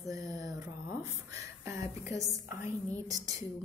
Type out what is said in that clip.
The rough, because I need to.